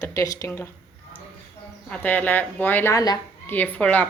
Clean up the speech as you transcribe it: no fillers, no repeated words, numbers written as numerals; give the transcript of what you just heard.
टेस्टिंगला. आता याला बॉईल आला की हे फळं.